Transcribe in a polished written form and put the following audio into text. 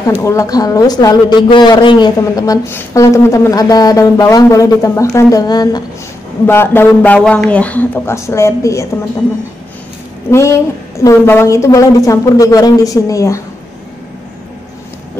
Ulek halus lalu digoreng ya teman-teman. Kalau teman-teman ada daun bawang boleh ditambahkan dengan daun bawang ya, atau kaseledi ya teman-teman. Ini daun bawang itu boleh dicampur digoreng di sini ya.